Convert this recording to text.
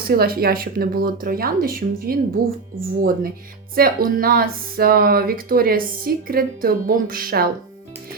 Просила я, щоб не було троянди, щоб він був водний. Це у нас Victoria's Secret Bombshell.